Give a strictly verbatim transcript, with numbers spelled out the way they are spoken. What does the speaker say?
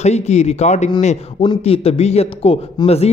की रिकॉर्डिंग ने उनकी तबीयत को मज़ीद।